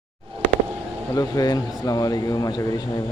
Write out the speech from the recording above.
Hello friend, আসসালামু আলাইকুম। আশা করি সবাই।